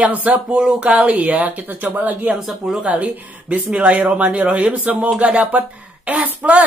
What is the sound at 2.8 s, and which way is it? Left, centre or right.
Speech, right.